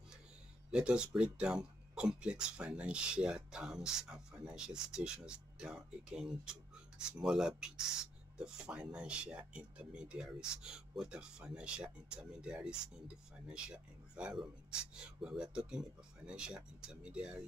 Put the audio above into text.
Let us break down complex financial terms and financial institutions down again into smaller bits. The financial intermediaries. What are financial intermediaries in the financial environment? When we are talking about financial intermediaries,